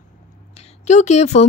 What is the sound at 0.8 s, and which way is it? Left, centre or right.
Speech, left.